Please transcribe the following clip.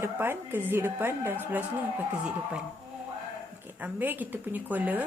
Depan ke zip depan dan sebelah sini sampai ke zip depan. Okey, ambil kita punya collar.